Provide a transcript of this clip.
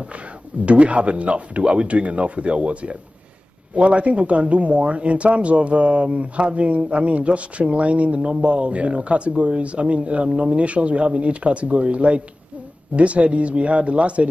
Do we have enough? Are we doing enough with the awards yet? Well, I think we can do more in terms of having, I mean, just streamlining the number of, you know, categories. I mean, nominations we have in each category. Like this Headies, we had the last Headies.